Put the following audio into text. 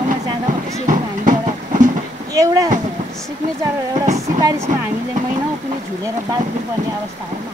जाँदा अफिसियलीमा हामीले एउटा सिग्नेचर, एउटा सिफारिसमा हामीले महिनौ पनि झुलेर बाँच्नुपर्ने अवस्थाहरूमा।